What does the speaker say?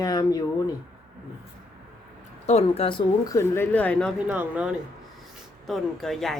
งามอยู่นี่ ต้นก็สูงขึ้นเรื่อยๆเนาะพี่น้องเนาะนี่ ต้นก็ใหญ่